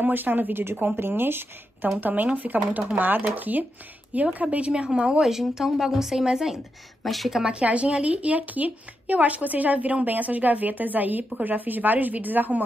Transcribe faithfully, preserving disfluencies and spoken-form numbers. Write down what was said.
Mostrar no vídeo de comprinhas, então também não fica muito arrumada aqui. E eu acabei de me arrumar hoje, então baguncei mais ainda. Mas fica a maquiagem ali e aqui. Eu acho que vocês já viram bem essas gavetas aí, porque eu já fiz vários vídeos arrumando.